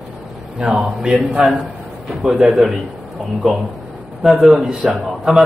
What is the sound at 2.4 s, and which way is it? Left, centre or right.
Speech, centre.